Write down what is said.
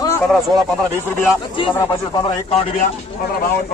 15, 16, 15, 20 रुपया, 15, 25, 15, 51 रुपया, 15, 52.